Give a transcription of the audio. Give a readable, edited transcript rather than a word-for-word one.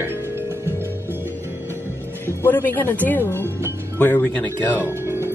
What are we gonna do? Where are we gonna go?